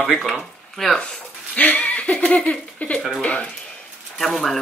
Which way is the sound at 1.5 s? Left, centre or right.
Left.